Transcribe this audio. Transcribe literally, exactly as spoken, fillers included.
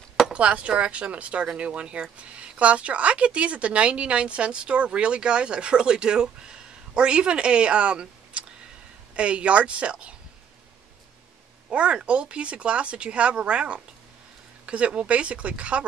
Glass jar. Actually, I'm gonna start a new one here. Glass jar. I get these at the ninety-nine cent store. Really, guys, I really do. Or even a, um, a yard sale. Or an old piece of glass that you have around. 'Cause it will basically cover.